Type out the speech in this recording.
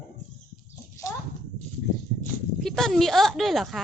พี่เติ้ลมีเอะด้วยเหรอคะ